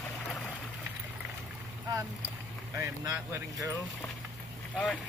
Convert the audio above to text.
I am not letting go. All right.